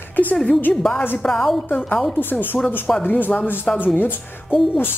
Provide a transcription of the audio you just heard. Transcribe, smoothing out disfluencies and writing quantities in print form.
Que serviu de base para a autocensura dos quadrinhos lá nos Estados Unidos, com o